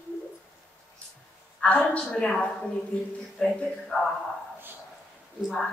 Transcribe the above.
Агаарын чанарын албаны дэргэдэх байдаг. Нөгөө.